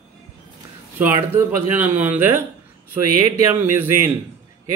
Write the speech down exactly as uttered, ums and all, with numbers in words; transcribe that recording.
So அடுத்தது பார்த்திங்கன்னா நம்ம வந்து so ATM machine.